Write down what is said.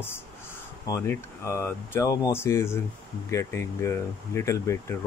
On it. Java moss is getting a little bit.